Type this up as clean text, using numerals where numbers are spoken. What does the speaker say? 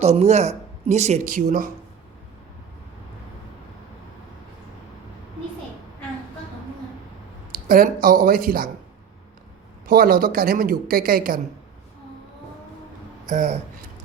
ต่อเมื่อนิเสธ Q เนาะ นิเสธอ่ะก็ต่อเมื่อ อันนั้นเอาไว้ทีหลัง เพราะว่าเราต้องการให้มันอยู่ใกล้ ๆ กัน อ๋อ อ่า